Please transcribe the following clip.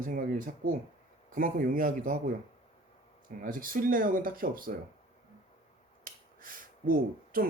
생각에 샀고 그만큼 용이하기도 하고요. 아직 수리 내역은 딱히 없어요. 뭐 좀.